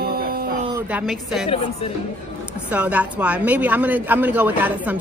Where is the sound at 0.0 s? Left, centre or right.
Right.